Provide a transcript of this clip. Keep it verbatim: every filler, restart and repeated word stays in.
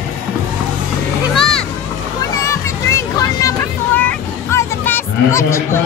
Hey, Mom! Corner number three and corner number four are the best lucky ones.